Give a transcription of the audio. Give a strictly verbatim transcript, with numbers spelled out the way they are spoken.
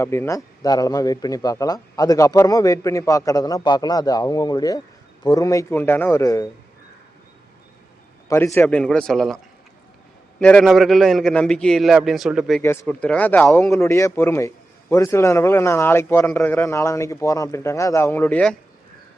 அப்படின்னா தாராளமாக வெயிட் பண்ணி பார்க்கலாம். அதுக்கப்புறமா வெயிட் பண்ணி பார்க்கறதுனா பார்க்கலாம். அது அவங்கவுங்களுடைய பொறுமைக்கு உண்டான ஒரு பரிசு அப்படின்னு கூட சொல்லலாம். நிறைய நபர்கள் எனக்கு நம்பிக்கை இல்லை அப்படின்னு சொல்லிட்டு போய் கேஸ் கொடுத்துருக்காங்க. அது அவங்களுடைய பொறுமை. ஒரு சில நபர்கள் நான் நாளைக்கு போகிறேன்றக்கிறேன், நாளான்னைக்கு போகிறேன் அப்படின்றாங்க. அது அவங்களுடைய.